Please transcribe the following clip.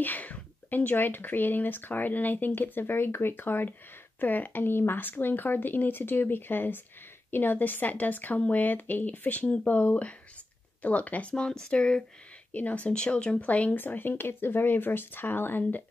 Enjoyed creating this card, and I think it's a very great card for any masculine card that you need to do, because, you know, this set does come with a fishing boat, the Loch Ness Monster, you know, some children playing, so I think it's very versatile and